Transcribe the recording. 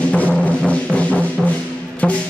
(no speech)